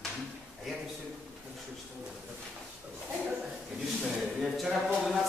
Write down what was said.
А я-то всё хорошо читал. Конечно, я вчера 11:30.